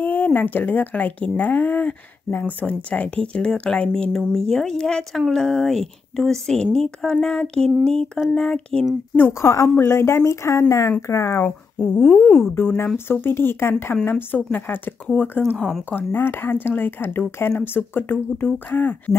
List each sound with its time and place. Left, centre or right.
0.0 s a woman's voice: left
9.3 s speech: left
11.8 s speech: centre
12.5 s speech: left